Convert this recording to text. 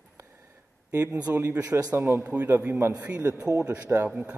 Ebenso, liebe Schwestern und Brüder, wie man viele Tode sterben kann.